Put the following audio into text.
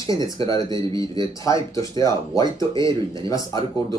県で作られているビールで、タイプとしてはホワイトエールになります。アルコール度